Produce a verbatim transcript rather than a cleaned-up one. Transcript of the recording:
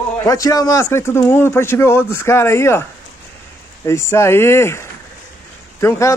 Pode tirar a máscara aí todo mundo, pra gente ver o rosto dos caras aí, ó. É isso aí. Tem um cara